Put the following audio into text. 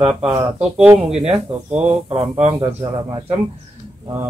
Beberapa toko mungkin ya, toko, kelontong dan segala macam.